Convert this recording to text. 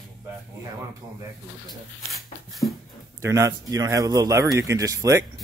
Yeah, I want to pull them back a little bit. They're not. You don't have a little lever you can just flick.